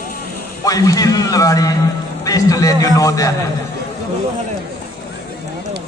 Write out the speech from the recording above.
We feel very pleased to let you know that.